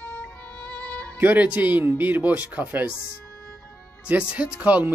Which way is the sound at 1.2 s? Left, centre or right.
Right.